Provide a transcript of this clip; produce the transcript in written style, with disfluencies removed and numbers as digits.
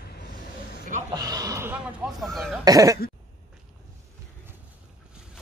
Ich muss sagen, wann ich rauskommen soll, ne?